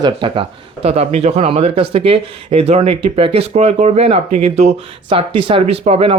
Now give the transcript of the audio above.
টাকা। অর্থাৎ আপনি যখন আমাদের কাছ থেকে এই ধরনের একটি প্যাকেজ ক্রয় করবেন, আপনি কিন্তু 4টি সার্ভিস পাবেন।